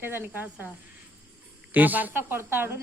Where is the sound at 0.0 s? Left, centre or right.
Right.